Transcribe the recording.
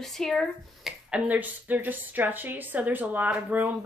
Here, and they're just stretchy, so there's a lot of room.